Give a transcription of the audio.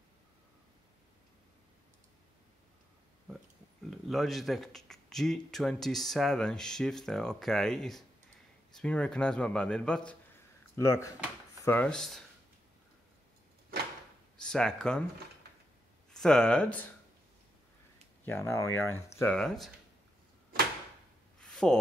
Logitech G27 shifter, okay, it's been recognized by it, but look, first, second, third, yeah, now we are in third, fourth.